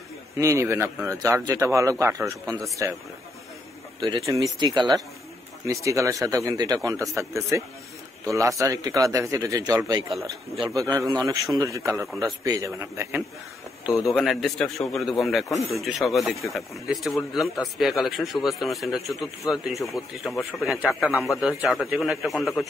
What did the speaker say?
নিয়ে নেবেন আপনারা, যার যেটা ভালো লাগবে 1850 টাকা করে। তো এটা হচ্ছে মিষ্টি কালার, মিষ্টি কালার সাথেও কিন্তু এটা কন্ট্রাস্ট থাকতেছে। তো লাস্ট আর একটি কালার দেখাচ্ছি, এটা হচ্ছে জলপাই কালার। জলপাই কালার কিন্তু অনেক সুন্দর একটি কালার কন্ট্রাস্ট পেয়ে যাবেন আপনি দেখেন। তো দোকান অ্যাড্রেসটা শো করে দেবো আমরা এখন, ধৈর্য সহকারে দেখতে থাকুন। অ্যাড্রেসটা বলে দিলাম, তাসপিয়া কালেকশন, সুভাষ সেন্টার, চতুর্থ তলা, 332 নম্বর শপ। এখানে চারটা নাম্বার দেওয়া হচ্ছে, চারটা যে কোনো একটা কন্ট্যাক্ট।